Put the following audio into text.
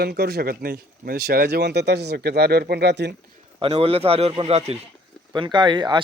करू शकत नाही. म्हणजे शेळ्या जिवंत तशा सुक्या चाऱ्यावर पण राहतील आणि ओल्या चाऱ्यावर पण राहतील. पण काय आहे,